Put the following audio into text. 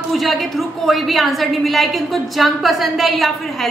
पूजा के थ्रू कोई भी आंसर नहीं मिला है कि उनको जंक पसंद है या फिर।